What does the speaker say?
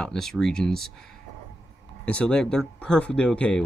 Mountainous regions. And so they're perfectly okay.